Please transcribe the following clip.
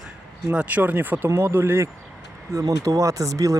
На чорні фотомодулі монтувати з білим.